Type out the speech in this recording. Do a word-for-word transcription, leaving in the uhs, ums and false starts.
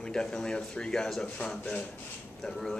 We definitely have three guys up front that, that really.